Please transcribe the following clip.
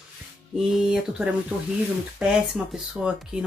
E a tutora é muito horrível, muito péssima, uma pessoa que não